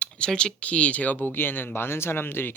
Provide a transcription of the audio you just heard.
솔직히 제가 보기에는 많은 사람들이.